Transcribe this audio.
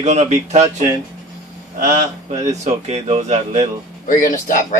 Gonna be touching, but it's okay, those are little. We're gonna stop right.